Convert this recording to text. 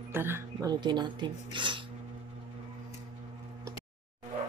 Tara, malutuin natin.